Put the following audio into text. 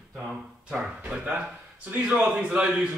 Down, turn, like that. So these are all things that I've used in